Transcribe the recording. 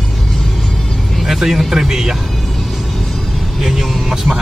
Ito yung Trevia. Yan yung mas mahal.